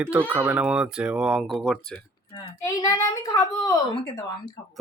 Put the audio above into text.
তো খাবে না মনে হচ্ছে, ও অঙ্ক করছে। হ্যাঁ। এই না না, আমি খাবো। আমাকে দাও, আমি খাবো।